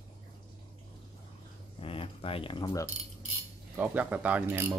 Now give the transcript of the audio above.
Tay nhận không được. Cốt rất là to nha anh em.